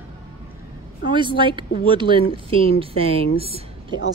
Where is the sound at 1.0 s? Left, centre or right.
Centre.